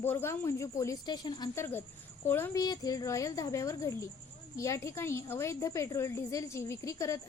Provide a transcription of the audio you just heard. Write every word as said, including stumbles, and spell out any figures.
Borgaon Manju police station अंतर्गत कोळंबी येथील रॉयल धाब्यावर घडली. या ठिकाणी अवैध पेट्रोल डिझेलची विक्री करत.